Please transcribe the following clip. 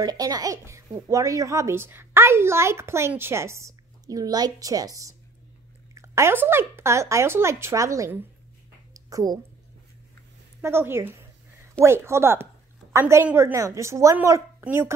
And what are your hobbies? I like playing chess. You like chess. I also like traveling. Cool. I'm gonna go here. Wait, hold up. I'm getting word now. There's one more new.